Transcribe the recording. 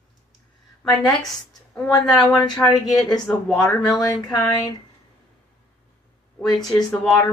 My next one that I want to try to get is the watermelon kind, which is the